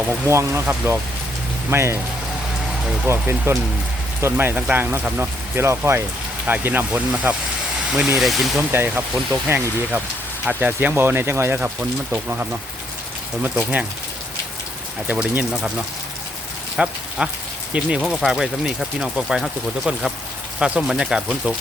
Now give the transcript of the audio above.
กม่วงเนาะครับดอก ไม้ พวกเป็นต้นไม้ต่างๆเนาะครับเนาะที่รอคอยถ้ากินน้ำฝนนะครับ มื้อนี้ได้กินสมใจครับฝนตกแห้งอีดีครับอาจจะเสียงเบาในจังหน่อยนะครับฝนมันตกเนาะครับเนาะ ฝนมันตกแห้ง อาจจะบ่ได้ยินเนาะครับเนาะ ครับอ่ะคลิปนี้ผมก็ฝากไว้สำนี้ครับพี่น้องปองไปเฮาทุกคนทุกคนครับพาส้มบรรยากาศฝนตก